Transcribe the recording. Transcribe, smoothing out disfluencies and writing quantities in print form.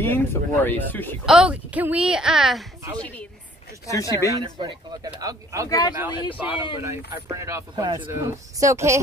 Beans or a sushi? Oh, can we, Sushi beans. Sushi beans? Everybody can look at it. I'll give them out at the bottom, but I printed off a bunch of those. So Kay.